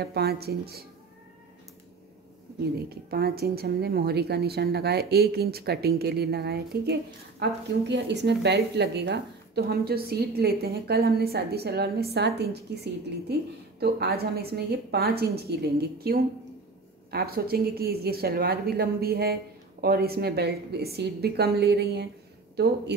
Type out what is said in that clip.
5 inch, ये देखिए 5 inch हमने मोहरी का निशान लगाया, 1 इंच कटिंग के लिए लगाया, ठीक है। अब क्योंकि इसमें बेल्ट लगेगा तो हम जो सीट लेते हैं, कल हमने सादी शलवार में 7 इंच की सीट ली थी, तो आज हम इसमें ये 5 इंच की लेंगे। क्यों? आप सोचेंगे कि ये शलवार भी लंबी है और इसमें बेल्ट सीट भी कम ले रही हैं, तो।